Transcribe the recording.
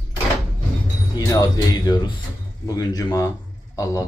Yine adliyeye gidiyoruz. Bugün cuma. Allah.